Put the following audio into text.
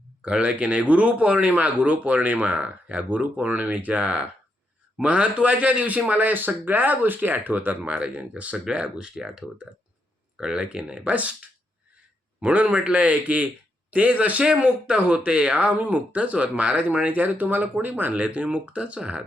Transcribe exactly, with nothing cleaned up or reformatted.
कळलं की नाही? गुरुपौर्णिमा, गुरुपौर्णिमा, या गुरुपौर्णिमेच्या महत्वाच्या दिवशी मला या सगळ्या गोष्टी आठवतात, महाराजांच्या सगळ्या गोष्टी आठवतात. कळलं की नाही? बस, म्हणून म्हटलंय की ते जसे मुक्त होते, आम्ही मुक्तच आहोत. महाराज म्हणायचे, अरे तुम्हाला कोणी मानलंय, तुम्ही मुक्तच आहात.